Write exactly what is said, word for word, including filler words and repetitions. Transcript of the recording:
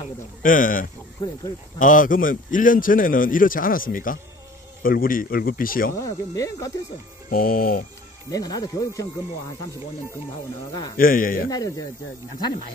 하거든. 예. 그래, 그래. 아, 그러면 일 년 전에는 이렇지 않았습니까? 얼굴이, 얼굴빛이요? 어, 그 맹 같았어. 어. 내가 나도 교육청 근무 한 삼십오 년 근무하고 나와가. 예, 예, 예. 옛날에 저, 저, 남산에 많이.